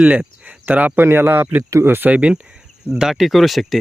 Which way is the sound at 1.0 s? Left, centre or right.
Right.